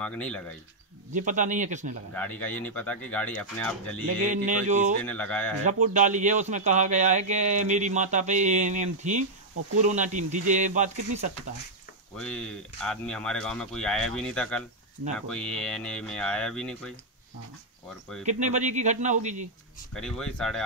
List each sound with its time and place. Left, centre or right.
0.0 s speech: centre
1.1 s a man's voice: right
2.1 s speech: centre
4.2 s a man's voice: centre
5.0 s speech: centre
5.7 s a man's voice: right
12.2 s speech: centre
18.2 s a man's voice: centre
19.9 s speech: centre